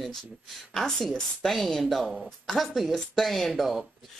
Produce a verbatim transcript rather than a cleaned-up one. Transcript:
You. I see a standoff. I see a standoff.